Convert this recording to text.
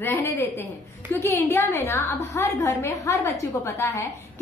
रहने देते हैं, क्योंकि इंडिया में ना अब हर घर में हर बच्चे को पता है।